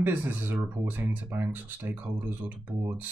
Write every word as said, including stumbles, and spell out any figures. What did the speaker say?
Businesses are reporting to banks or stakeholders or to boards,